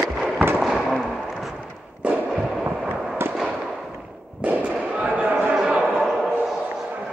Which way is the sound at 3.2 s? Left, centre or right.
Right.